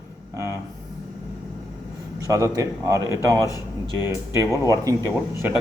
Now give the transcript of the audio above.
সাদা তেল। আর এটা আমার যে table, working table, সেটা।